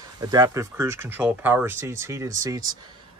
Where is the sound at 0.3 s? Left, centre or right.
Centre.